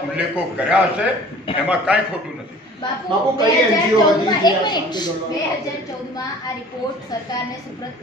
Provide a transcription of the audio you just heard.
ઉલ્લેખો કર્યા હશે, એમાં કાંઈ ખોટું નથી. બાપુ, બાપુ, કઈ NGO હતી જે 2014માં, એક મિનિટ, 2014માં આ રિપોર્ટ સરકારને સુપ્રત.